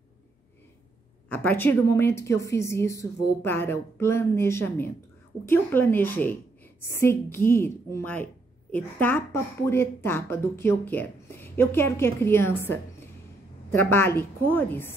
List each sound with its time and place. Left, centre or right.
1.3 s speech: centre
13.7 s speech: centre